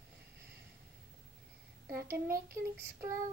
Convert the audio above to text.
But I can make it explode.